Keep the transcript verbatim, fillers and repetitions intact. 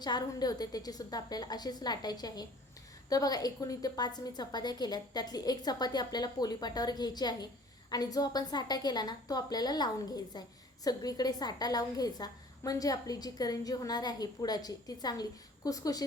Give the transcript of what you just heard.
चार हुंडे होते त्याचीसुद्धा आपल्याला अशीच लाटायची आहे. तर बघा, एकूण इथे पाच मी चपात्या केल्यात, त्यातली एक चपाती आपल्याला पोलीपाटावर घ्यायची आहे आणि जो आपण साठा केला ना तो आपल्याला लावून घ्यायचा आहे. सगळीकडे साठा लावून घ्यायचा, म्हणजे आपली जी करंजी होणार आहे पुडाची ती चांगली खुसखुशीत.